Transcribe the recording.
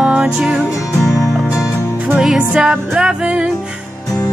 Want you please stop loving?